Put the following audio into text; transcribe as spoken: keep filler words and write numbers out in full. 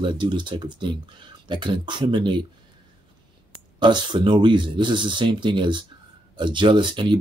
That do this type of thing that can incriminate us for no reason. This is the same thing as a jealous anybody.